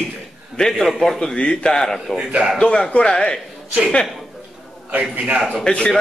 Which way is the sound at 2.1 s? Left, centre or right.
Right.